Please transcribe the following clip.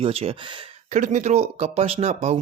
છે. ખેડૂત મિત્રો, કપાસના ભાવ.